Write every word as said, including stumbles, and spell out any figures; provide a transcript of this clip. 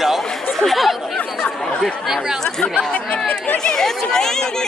They were out. It's waiting.